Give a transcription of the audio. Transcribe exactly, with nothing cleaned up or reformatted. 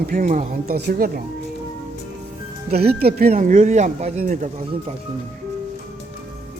피면 안 따시거든. 이제 이때 피는 열이 안 빠지니까 따신 따시네.